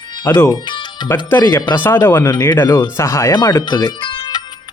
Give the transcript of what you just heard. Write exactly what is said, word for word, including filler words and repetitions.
ಅದು ಭಕ್ತರಿಗೆ ಪ್ರಸಾದವನ್ನು ನೀಡಲು ಸಹಾಯ ಮಾಡುತ್ತದೆ.